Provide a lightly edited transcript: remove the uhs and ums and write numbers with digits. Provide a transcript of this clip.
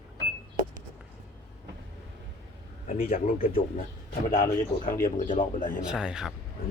อันนี้จากรถกระจกนะ ธรรมดาเราจะกดครั้งเดียวมันก็จะล็อกไปแล้วใช่ไหม ใช่ครับ